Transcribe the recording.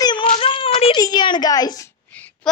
മുഖം മൂടിയിരിക്കുകയാണ് ഗായ്സ്.